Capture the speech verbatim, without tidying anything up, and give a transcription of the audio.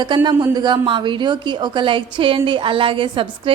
అంతకన్నా ముందుగా మా వీడియోకి ఒక లైక్ చేయండి, అలాగే సబ్స్క్రైబ్.